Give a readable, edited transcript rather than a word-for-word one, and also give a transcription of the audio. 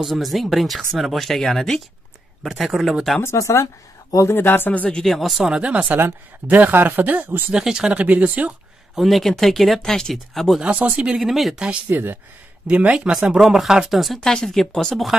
Mavzumizning birinchi qismini boshlagan edik. Bir takrorlab o'tamiz. Masalan, oldingi darsimizda juda ham oson edi. Masalan, D harfida ustida hech qanaqa belgisi yo'q. Undan keyin T kelyapti, tashdid. Ha, bo'ldi. Asosiy belgi nima edi? Tashdid edi. Demak, masalan, biron bir harfdan so'ng tashdid kelib qolsa, bu.